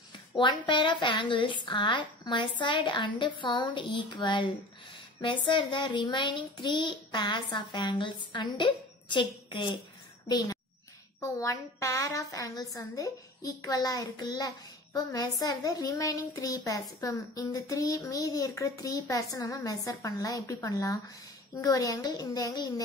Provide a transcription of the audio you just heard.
One pair of angles are measured and found equal. Measure the remaining three pairs of angles and check அப்படின்னா, இப்போ one pair of angles வந்து ஈக்குவலாக இருக்குல்ல, இப்போ measure the remaining three pairs. இப்போ இந்த three மீதி இருக்கிற த்ரீ பேர்ஸை நம்ம மெஷர் பண்ணலாம். எப்படி பண்ணலாம்? இங்கே ஒரு ஆங்கிள், இந்த ஆங்கிள், இந்த.